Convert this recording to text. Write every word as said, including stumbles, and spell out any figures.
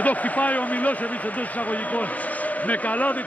Εδώ χτυπάει ο Μιλόσεβιτς εντός εισαγωγικών με καλάθι.